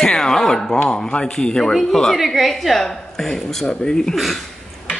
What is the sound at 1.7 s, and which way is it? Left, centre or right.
A man's voice, centre.